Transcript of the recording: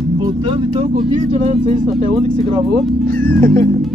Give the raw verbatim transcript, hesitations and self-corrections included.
Voltando então com o vídeo, né? Não sei se até onde que se gravou.